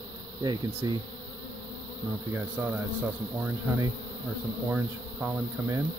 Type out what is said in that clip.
Yeah, you can see, I don't know if you guys saw that, I saw some orange honey or some orange pollen come in.